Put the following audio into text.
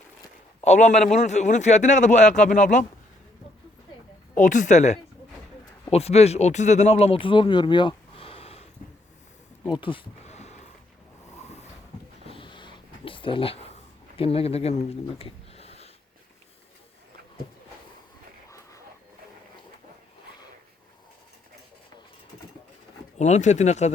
Ablam benim bunun fiyatı ne kadar bu ayakkabının ablam? 30 TL. 35, 30 dedin ablam, 30 olmuyor mu ya? 30. 30 TL. Gene ne kadar gelmemiş demek ki. Onların fiyatı ne kadar?